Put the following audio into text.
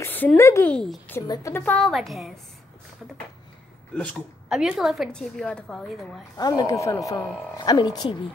Snoogie. You can look for the phone, Martez. For the phone. Let's go. You can look for the TV or the phone, either way. I'm looking for the phone. I mean the TV.